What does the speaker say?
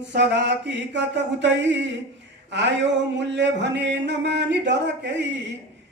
सदा ती कत उतै आयो मूल्य भने नमानी डर केही।